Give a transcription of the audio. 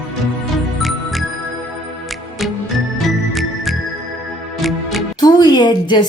ತೂ ಎಜ್ಜ.